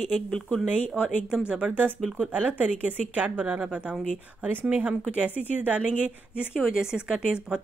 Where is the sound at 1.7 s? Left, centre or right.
Right.